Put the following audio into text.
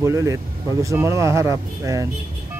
Ulit. Pag gusto mo naman harap, ayan.